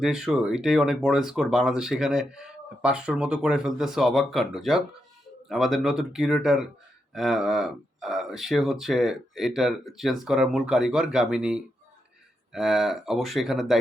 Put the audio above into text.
150, এটাই অনেক বড় স্কোর। বাংলাদেশ এখানে 500-র মতো করে ফেলতেছে, অবাক কাণ্ড। যাক, আমাদের নতুন কিউরেটর সে হচ্ছে এটার চেঞ্জ করার মূল কারিগর গামিনী, অবশ্যই এখানে।